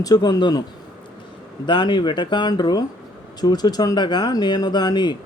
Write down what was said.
ఉంచుకొందును. దాని విటకాండ్రు చూచుచుండగా నేను దాని.